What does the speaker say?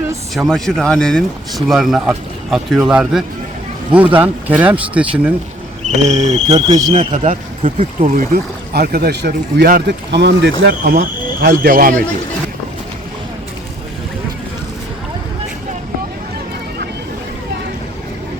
Çamaşırhanenin sularını atıyorlardı. Buradan Kerem sitesinin körfezine kadar köpük doluydu. Arkadaşları uyardık, tamam dediler ama hal devam ediyor.